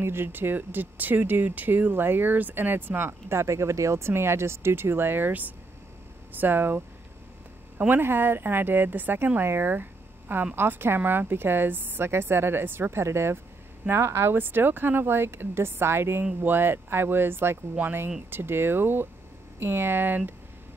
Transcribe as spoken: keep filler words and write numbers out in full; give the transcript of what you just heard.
Need to do, to do two layers, and it's not that big of a deal to me. I just do two layers. So I went ahead and I did the second layer um, off camera because, like I said, it's repetitive. Now I was still kind of like deciding what I was like wanting to do, and